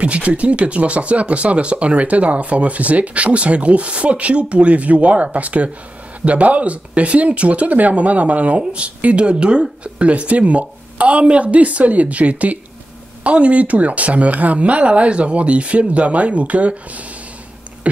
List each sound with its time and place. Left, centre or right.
0.0 s speech: right